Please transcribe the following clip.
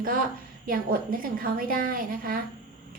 ก็ยังอดนึกถึงเขาไม่ได้นะคะ